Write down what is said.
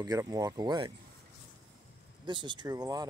Get up and walk away. This is true of a lot.